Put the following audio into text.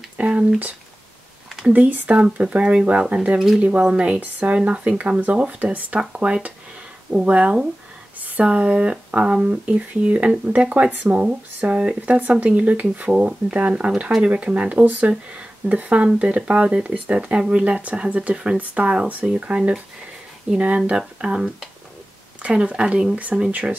And these stamp very well and they're really well made, so nothing comes off, they're stuck quite well. So and they're quite small, so if that's something you're looking for, then I would highly recommend. Also, the fun bit about it is that every letter has a different style, so you kind of, you know, end up kind of adding some interest.